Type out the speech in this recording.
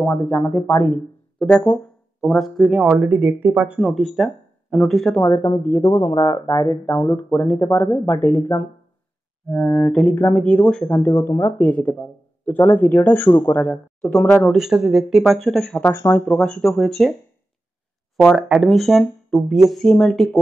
তোমাদের জানাতে পারিনি। তো দেখো, তোমরা স্ক্রিনে অলরেডি দেখতেই পাচ্ছ নোটিশটা। নোটিশটা তোমাদেরকে আমি দিয়ে দেবো, তোমরা ডাইরেক্ট ডাউনলোড করে নিতে পারবে বা টেলিগ্রামে দিয়ে দেবো, সেখান থেকেও তোমরা পেয়ে যেতে পারো। তো চলো ভিডিওটা শুরু করা যাক। তো তোমরা নোটিশটাতে দেখতেই পাচ্ছ, এটা 27/9 প্রকাশিত হয়েছে। For admission to BSc MLT.